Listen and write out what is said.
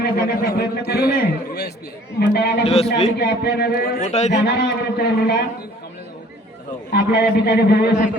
जाण्याचा प्रयत्न करू नये. मंडळाला सूचना आली की आपण कुठं आहे ते? जाणार आहोत मुला आपला या ठिकाणी भव्य.